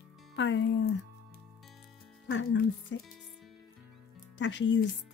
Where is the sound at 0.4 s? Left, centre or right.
Left.